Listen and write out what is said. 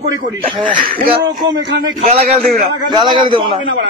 করে করিস। কোনরকম এখানে গালাগাল দিবি না, গালাগাল দেবো না।